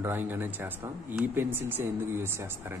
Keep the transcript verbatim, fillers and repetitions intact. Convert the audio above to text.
Drawing అనేది చేస్తాం. ఈ పెన్సిల్స్ ఎందుకు యూజ్ చేస్తారంటే.